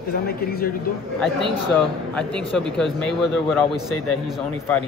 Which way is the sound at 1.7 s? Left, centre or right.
Centre.